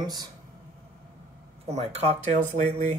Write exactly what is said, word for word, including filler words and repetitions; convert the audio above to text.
For my cocktails lately.